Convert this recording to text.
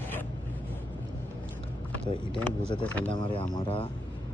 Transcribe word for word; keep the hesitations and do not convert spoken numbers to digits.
তো এটাই বোঝাতে চাইলাম। আরে আমরা।